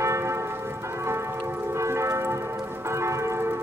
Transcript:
(no speech)